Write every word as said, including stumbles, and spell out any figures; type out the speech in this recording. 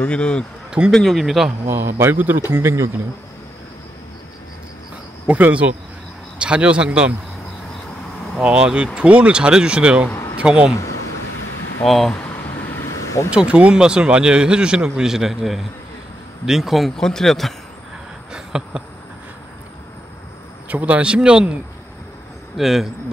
여기는 동백역입니다. 와, 말 그대로 동백역이네요. 오면서 자녀 상담, 아, 아주 조언을 잘 해주시네요. 경험, 아, 엄청 좋은 말씀을 많이 해주시는 분이시네. 예. 링컨 컨티넨탈. 저보다 한 십 년, 예,